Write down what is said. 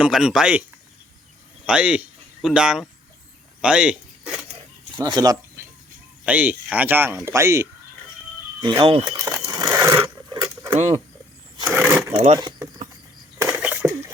นำกันไป ไป คุณดัง ไป นะสลัด ไปหาช้างไป นี่เอา เอารถ